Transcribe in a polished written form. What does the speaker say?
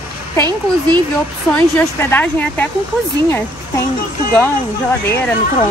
Tem inclusive opções de hospedagem até com cozinha. Tem fogão, geladeira, micro-ondas.